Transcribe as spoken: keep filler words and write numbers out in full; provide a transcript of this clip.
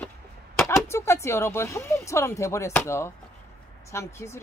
깜쪽같이 여러분 한 몸처럼 돼버렸어. 참 기술이.